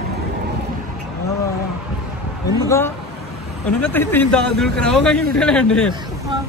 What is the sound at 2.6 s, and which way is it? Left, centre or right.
A man's voice, centre.